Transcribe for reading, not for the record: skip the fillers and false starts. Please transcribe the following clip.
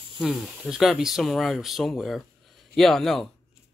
There's gotta be some around here somewhere. Yeah, no.